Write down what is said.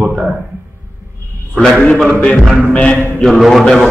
होता है। Flexible pavement में जो लोड है वो।